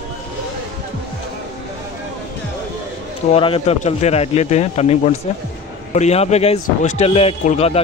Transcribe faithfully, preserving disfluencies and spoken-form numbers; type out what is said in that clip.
तो और आगे तरफ चलते हैं, राइट लेते हैं टर्निंग पॉइंट से। और यहाँ पे गाइस हॉस्टल है कोलकाता।